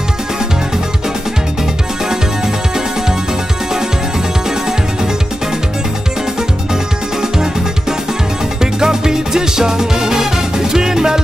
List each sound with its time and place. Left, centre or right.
6.7 s music: centre
8.5 s music: centre